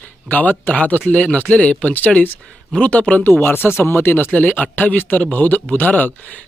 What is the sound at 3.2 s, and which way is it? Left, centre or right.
Speech, left.